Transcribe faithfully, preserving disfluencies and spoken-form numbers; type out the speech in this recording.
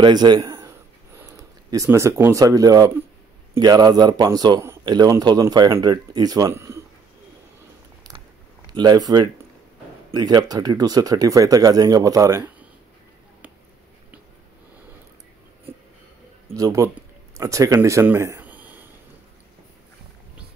Price है। इसमें से कौन सा भी ले आप ग्यारह हज़ार पाँच सौ, eleven thousand five hundred each one. Live weight देखिए आप थर्टी टू से थर्टी फाइव तक आ जाएंगे बता रहे हैं, जो बहुत अच्छे कंडीशन में है।